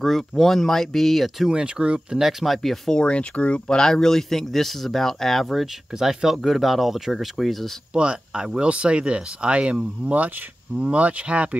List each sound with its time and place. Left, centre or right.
0.0 s speech: centre
1.5 s speech: centre
2.1 s speech: centre
3.0 s speech: left; by 7.7 s centre
7.9 s speech: centre